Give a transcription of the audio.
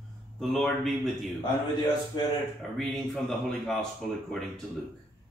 The Lord be with you. And with your spirit. A reading from the Holy Gospel according to Luke.